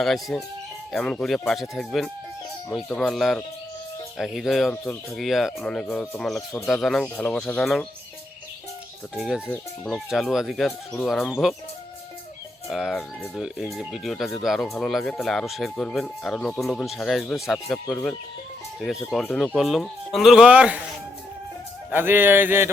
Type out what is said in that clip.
লাগাইছে, এমন করিয়া পাশে থাকবেন। মুই তোমার লার হৃদয় অঞ্চল থাকিয়া মনে করো তোমার লাগ শ্রদ্ধা জানাং, ভালোবাসা জানাং। তো ঠিক আছে, ব্লগ চালু, আজিকার শুরু আরম্ভ। আর যদি এই যে ভিডিওটা যদি আরও ভালো লাগে তাহলে আরও শেয়ার করবেন, আরও নতুন নতুন শাখায় আসবেন, সাবস্ক্রাইব করবেন। ঠিক আছে, কন্টিনিউ করলুম। বন্ধুর ঘর আজি এই যে।